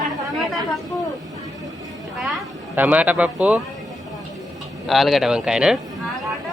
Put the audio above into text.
టమాటా పప్పు, ఆలుగడ్డ వంకాయనా?